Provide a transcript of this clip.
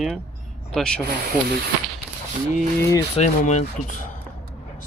Та, що ходить. І цей момент тут.